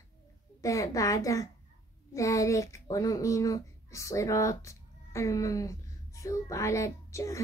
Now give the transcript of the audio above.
بعد ذلك، ونؤمن بالصراط المنصوب على.